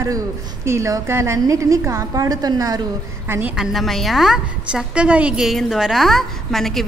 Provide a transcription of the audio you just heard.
ఈ లోకాలన్నిటినీ కాపాడుతున్నారు అని అన్నమయ్య చక్కగా ఈ గేయం ద్వారా మనకి.